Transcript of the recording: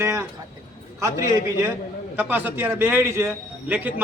ખાતરી આપી છે. તપાસ અત્યારે બેહાડી છે. લેખિત.